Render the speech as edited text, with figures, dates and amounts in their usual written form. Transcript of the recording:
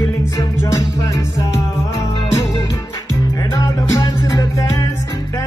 Feeling some jump and sound. And all the fans in the dance.